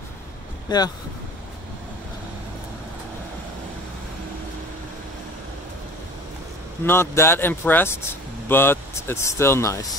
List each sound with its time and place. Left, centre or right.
0.7 s speech: centre
6.9 s speech: centre